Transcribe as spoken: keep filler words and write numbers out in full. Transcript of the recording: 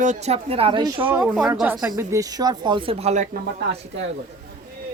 হচ্ছে আপনার আড়াইশো, ওড়নার গজ থাকবে দেড়শো, আর ফলসের ভালো এক নাম্বারটা আশি টাকা গজ।